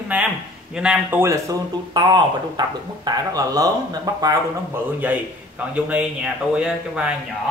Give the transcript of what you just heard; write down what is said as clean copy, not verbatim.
Nam. Như Nam tôi là xương tôi to và tôi tập được mức tạ rất là lớn nên bắp vai tôi nó bự gì. Còn Uni nhà tôi á, cái vai nhỏ.